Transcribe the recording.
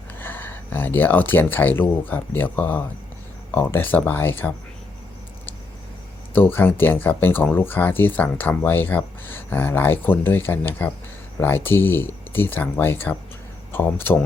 เดี๋ยวเอาเทียนไขลูกครับ เดี๋ยวก็ ออกได้สบายครับ ตู้ข้างเตียงครับเป็นของลูกค้าที่สั่งทำไว้ครับ หลายคนด้วยกันนะครับ หลายที่ที่สั่งไว้ครับ พร้อมส่ง